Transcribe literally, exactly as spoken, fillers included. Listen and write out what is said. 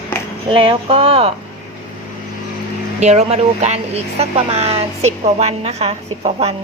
แล้วก็ เดี๋ยวเรามาดูกันอีกสักประมาณสิบกว่าวันนะคะสิบกว่าวัน